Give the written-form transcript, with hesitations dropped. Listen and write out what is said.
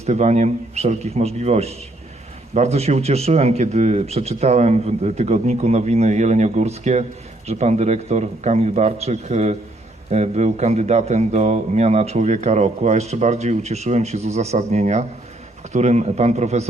Wykorzystywaniem wszelkich możliwości. Bardzo się ucieszyłem, kiedy przeczytałem w tygodniku Nowiny Jeleniogórskie, że pan dyrektor Kamil Barczyk był kandydatem do miana Człowieka Roku, a jeszcze bardziej ucieszyłem się z uzasadnienia, w którym pan profesor